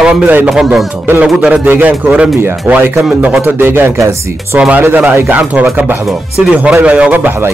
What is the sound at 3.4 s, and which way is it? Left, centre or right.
Speech, right.